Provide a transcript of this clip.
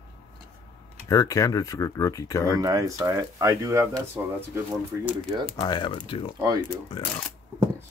Eric Kendricks rookie card. Nice. I do have that, so that's a good one for you to get. I have it too. Oh, you do? Yeah. Nice.